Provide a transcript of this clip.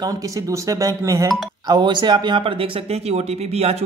Account किसी दूसरे bank में है। और वैसे आप यहाँ पर देख सकते हैं कि OTP भी आ चुका।